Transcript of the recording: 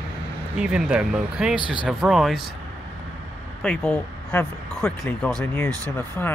Even though more cases have risen, people have quickly gotten used to the fact.